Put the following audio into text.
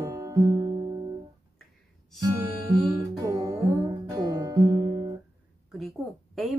시, 도, 도. 그리고 A.